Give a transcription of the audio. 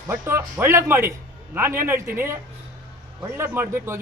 But ಒಳ್ಳೇದು ಮಾಡಿ. ನಾನು ಏನು ಹೇಳ್ತೀನಿ, ಒಳ್ಳೇದು ಮಾಡಿಬಿಟ್ಟು ಹೋಗಿ.